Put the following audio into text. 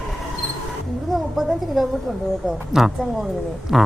ഇവിടുന്ന് 35 കിലോമീറ്റർ ഉണ്ട് കേട്ടോ അച്ചൻകോവിലിന്.